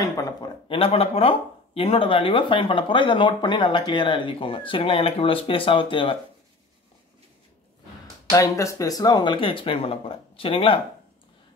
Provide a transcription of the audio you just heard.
Find பண்ண போகிறேன். என்ன பண்ண போகிறோம்? என்னோட வேல்யூவை ஃபைண்ட் பண்ண போகிறோம். இதை நோட் பண்ணி நல்லா கிளியராக எழுதிக்கோங்க, சரிங்களா? எனக்கு இவ்வளோ ஸ்பேஸாக தேவை. நான் இந்த ஸ்பேஸில் உங்களுக்கு எக்ஸ்பிளைன் பண்ண போகிறேன், சரிங்களா?